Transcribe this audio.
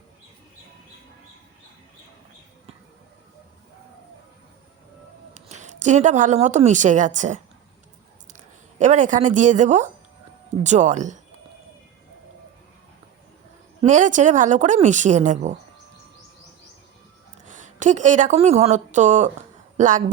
চিনিটা ভালো মতো মিশে গেছে। এবার এখানে দিয়ে দেব জল। নেড়ে চেড়ে ভালো করে মিশিয়ে নেব। ঠিক এইরকমই ঘনত্ব লাগবে।